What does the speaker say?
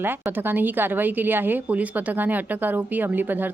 पथकाने ही कारवाई केली आहे. पोलीस पथकाने अटक आरोपी अंमली पदार्थ.